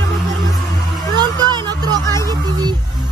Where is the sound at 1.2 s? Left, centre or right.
Centre.